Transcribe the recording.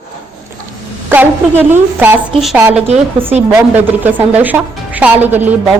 ಕಲಬುರಗಿಯಲ್ಲಿ ಖಾಸಗಿ ಶಾಲೆಗೆ ಹುಸಿ ಬಾಂಬ್ ಬೆದರಿಕೆ ಸಂದೇಶ. ಶಾಲೆಯಲ್ಲಿ ಬಾಂಬ್.